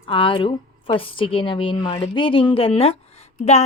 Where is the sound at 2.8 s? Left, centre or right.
Left.